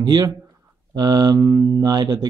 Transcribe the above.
Here, knight at the